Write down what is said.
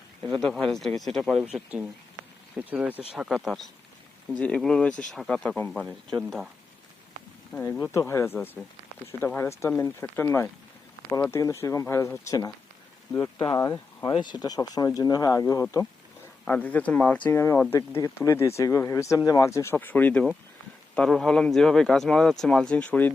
এটা তো ভাইরাস লেগেছে, এটা পারিবেশের টিন। কিছু রয়েছে সাকাতার, যে এগুলো রয়েছে সাকাতা কোম্পানির যোদ্ধা। হ্যাঁ, এগুলো তো ভাইরাস আছে। তো সেটা ভাইরাসটা মেন ফ্যাক্টর নয়, কলাতে কিন্তু সেরকম ভাইরাস হচ্ছে না, দু একটা হয়, সেটা সবসময়ের জন্য হয়, আগেও হতো। আর দেখতে পাচ্ছেন মালচিং আমি অর্ধেক দিকে তুলে দিয়েছি। এগুলো ভেবেছিলাম যে মালচিং সব সরিয়ে দেবো, তারপর ভাবলাম যেভাবে গাছ মারা যাচ্ছে মালচিং সরিয়ে।